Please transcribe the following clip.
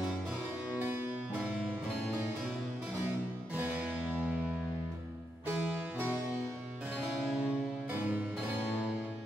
(no speech)